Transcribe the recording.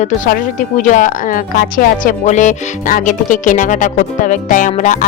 যেহেতু সরস্বতী পূজা কাছে আছে বলে আগে থেকে কেনাকাটা করতে হবে, তাই আমরা।